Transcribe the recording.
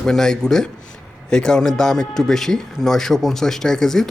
না এই গুড়ে, এই কারণে দাম একটু বেশি, 950 টাকা কেজি।